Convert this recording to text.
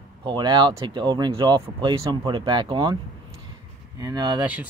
Pull it out, take the O-rings off, replace them, put it back on. And that should